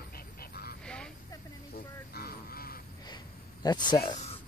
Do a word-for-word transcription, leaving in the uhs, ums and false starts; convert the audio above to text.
Don't step in any bird poop. That's uh,